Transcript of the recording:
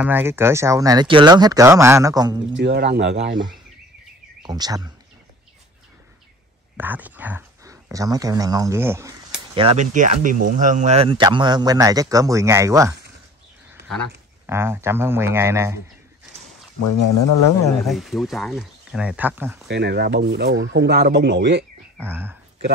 Năm nay cái cỡ sau này nó chưa lớn hết cỡ mà nó còn chưa đang nở gai mà. Còn xanh. Đã thiệt ha. Sao mấy cây này ngon dữ vậy? Vậy là bên kia ảnh bị muộn hơn, chậm hơn bên này chắc cỡ 10 ngày quá. Khả năng. À, chậm hơn 10 ngày nè. 10 ngày nữa nó lớn lên rồi. Thiếu trái này. Cái này thắt á. Cây này ra bông đâu, không ra đâu bông nổi ấy. À.